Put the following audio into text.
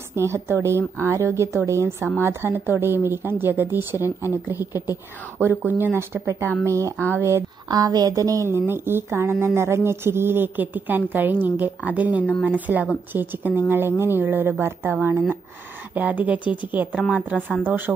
സ്നേഹത്തോടെയും ആരോഗ്യത്തോടെയും സമാധാനത്തോടെയും ഇരിക്കാൻ ജഗദീശ്വരൻ അനുഗ്രഹിക്കട്ടെ. ഒരു കുഞ്ഞു നഷ്ടപ്പെട്ട അമ്മയെ ആ വേദനയിൽ നിന്ന് ഈ കാണുന്ന നിറഞ്ഞ ചിരിയിലേക്ക് എത്തിക്കാൻ കഴിഞ്ഞെങ്കിൽ അതിൽ നിന്നും മനസ്സിലാകും ചേച്ചിക്ക് നിങ്ങൾ എങ്ങനെയുള്ള ഒരു ഭർത്താവാണെന്ന്. രാധിക ചേച്ചിക്ക് എത്രമാത്രം സന്തോഷവും.